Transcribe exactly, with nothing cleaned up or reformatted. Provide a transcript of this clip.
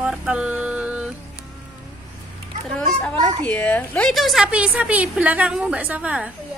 Wortel. Terus apa lagi ya? Lo itu sapi, sapi belakangmu, Mbak Safa.